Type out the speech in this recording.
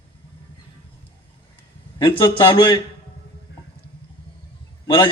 यांचं चालू आहे. मला.